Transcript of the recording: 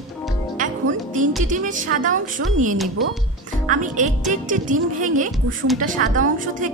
এখন তিনটি ডিমের সাদা অংশ নিয়ে নিব। আমি একটি একটি ডিম ভেঙে কুসুমটা সাদা অংশ থেকে।